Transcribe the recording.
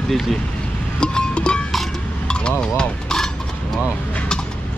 दीजिए। वाह वाह वाह।